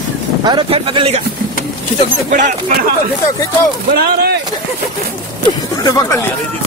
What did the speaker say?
अरे फिर पकड़ लेगा। खींचो खींचो, बढ़ा बढ़ा, खींचो खींचो, बढ़ा रहे। तो पकड़ लिया।